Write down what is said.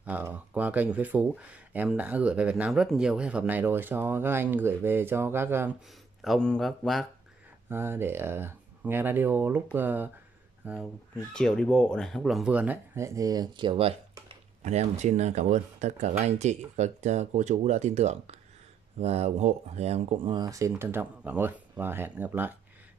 Qua kênh của Phết Phú. Em đã gửi về Việt Nam rất nhiều cái sản phẩm này rồi, cho các anh gửi về cho các ông các bác để nghe radio lúc chiều đi bộ này, lúc làm vườn đấy. Đấy thì kiểu vậy. Thì em xin cảm ơn tất cả các anh chị, các cô chú đã tin tưởng và ủng hộ. Thì em cũng xin trân trọng cảm ơn và hẹn gặp lại.